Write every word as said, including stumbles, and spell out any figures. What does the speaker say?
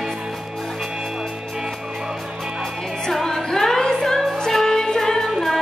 And so I cry sometimes when I'm